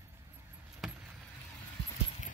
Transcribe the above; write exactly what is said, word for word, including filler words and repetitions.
(no speech)